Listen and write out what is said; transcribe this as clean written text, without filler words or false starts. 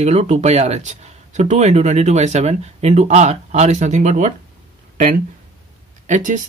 Equal to 2 pi rh. So 2 into 22 by 7 into r, r is nothing but what? 10, h is